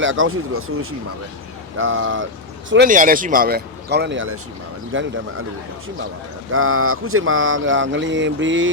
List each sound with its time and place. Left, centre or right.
0.0 s speech: right
6.5 s speech: right